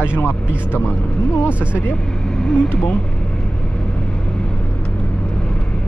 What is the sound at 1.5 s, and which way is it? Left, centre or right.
Speech, right.